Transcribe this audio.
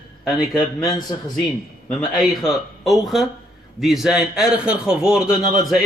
En ik heb mensen gezien met mijn eigen ogen die zijn erger geworden nadat zij